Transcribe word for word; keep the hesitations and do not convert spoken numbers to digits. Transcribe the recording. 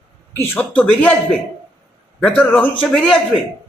কি সত্য বেরিয়ে আসবে? ভেতরে রহস্য বেরিয়ে আসবে?